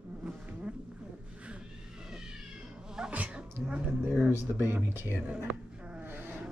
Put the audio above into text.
And there's the baby cannon.